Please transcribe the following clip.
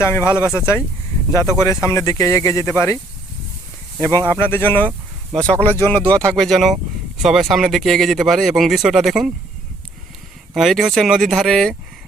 আমি ভালোবাসা চাই যাতে করে সামনের দিকে এগিয়ে যেতে পারি এবং আপনাদের জন্য বা সকলের জন্য দোয়া থাকবে যেন সবাই সামনের দিকে এগিয়ে যেতে পারে। এবং দৃশ্যটা দেখুন, এটি হচ্ছে নদীর ধারে।